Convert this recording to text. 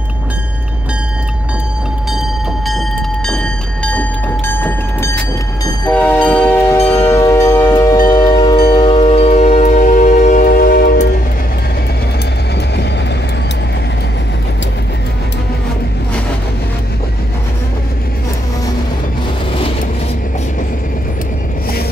(no speech)